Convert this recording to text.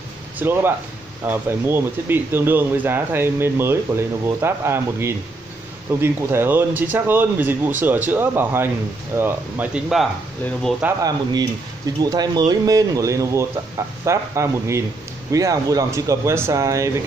Xin lỗi các bạn, phải mua một thiết bị tương đương với giá thay main mới của Lenovo Tab A1000. Thông tin cụ thể hơn, chính xác hơn về dịch vụ sửa chữa bảo hành máy tính bảng Lenovo Tab A1000, dịch vụ thay mới main của Lenovo Tab A1000, quý hàng vui lòng truy cập website.